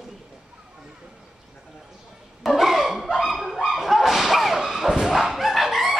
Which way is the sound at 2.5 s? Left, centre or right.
Centre.